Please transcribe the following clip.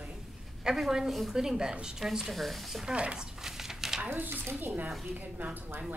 Everyone, including Benj, turns to her, surprised. I was just thinking that we could mount a limelight.